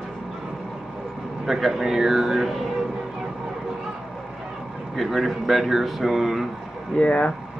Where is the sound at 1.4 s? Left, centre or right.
Centre.